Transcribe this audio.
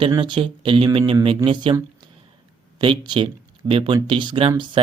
છે. Aluminium magnesium, weight છે 2.30 ગ્રામ.